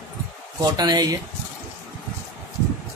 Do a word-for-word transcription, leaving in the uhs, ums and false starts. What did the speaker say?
Cotton है ये।